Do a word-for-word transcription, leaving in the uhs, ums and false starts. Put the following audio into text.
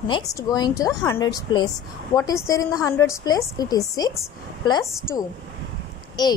Next, going to the hundreds place. What is there in the hundreds place? It is six plus two, eight.